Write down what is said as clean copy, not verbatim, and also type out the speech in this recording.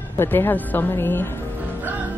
But they have so many.